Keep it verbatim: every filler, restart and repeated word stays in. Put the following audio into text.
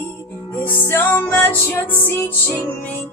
There's so much you're teaching me.